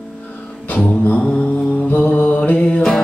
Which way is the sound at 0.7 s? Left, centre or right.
Left.